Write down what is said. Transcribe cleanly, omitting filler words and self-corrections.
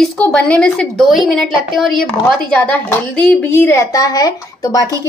इसको बनने में सिर्फ 2 ही मिनट लगते हैं और ये बहुत ही ज़्यादा हेल्दी भी रहता है। तो बाकी की